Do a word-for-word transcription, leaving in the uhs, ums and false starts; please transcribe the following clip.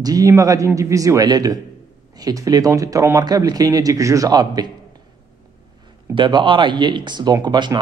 ديما غادي نديفيزيو على deux، حيت في l'identité remarquable كاينه ديك جوج a b. دابا a راه هي x، donc باش.